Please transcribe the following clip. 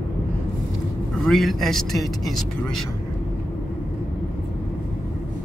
Real estate inspiration.